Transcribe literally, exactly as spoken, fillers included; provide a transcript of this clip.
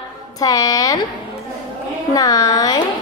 Ten, nine.